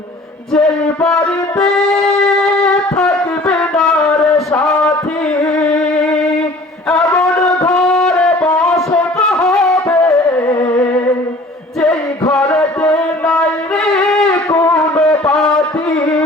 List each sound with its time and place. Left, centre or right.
0.5 s music: centre
7.1 s music: centre
12.3 s music: centre
13.8 s wind instrument: centre
14.5 s music: centre